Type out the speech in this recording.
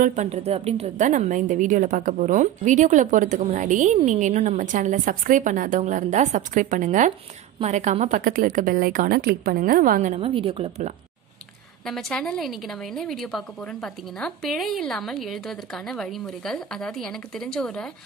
பண்ணுறது அப்படின்றது தான் நம்ம இந்த வீடியோவில் பார்க்க போகிறோம். வீடியோக்குள்ளே போகிறதுக்கு முன்னாடி நீங்கள் இன்னும் நம்ம சேனலை சப்ஸ்கிரைப் பண்ணாதவங்களா இருந்தால் சப்ஸ்கிரைப் பண்ணுங்கள். மறக்காமல் பக்கத்தில் இருக்க பெல் ஐக்கானை கிளிக் பண்ணுங்கள். வாங்க நம்ம வீடியோக்குள்ளே போகலாம். நம்ம சேனலில் இன்றைக்கி நம்ம என்ன வீடியோ பார்க்க போகிறோம்னு பார்த்தீங்கன்னா, பிழை இல்லாமல் எழுதுவதற்கான வழிமுறைகள். அதாவது எனக்கு தெரிஞ்ச ஒரு